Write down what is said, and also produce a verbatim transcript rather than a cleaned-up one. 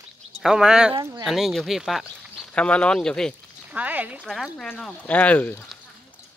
เขามาอันนี้อยู่พี่ปะเขามานอนอยู่พี่ เฮ้ยพี่ปะนั่นแม่น้อง เออ.